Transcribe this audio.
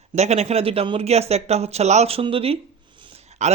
দেখেন এখানে দুইটা মুরগি আছে, একটা হচ্ছে লাল সুন্দরী আর।